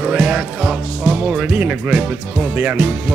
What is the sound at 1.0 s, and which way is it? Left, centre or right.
Speech, right.